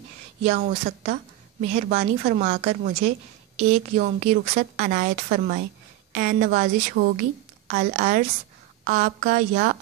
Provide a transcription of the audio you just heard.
या हो सकता। मेहरबानी फरमा कर मुझे एक योम की रुखसत अनायत फ़रमाएँ, ऐन नवाजिश होगी। अल अर्ज़ आपका या।